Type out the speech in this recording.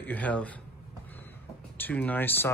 You have two nice